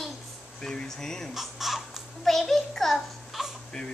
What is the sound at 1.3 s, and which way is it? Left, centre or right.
A child's voice, centre.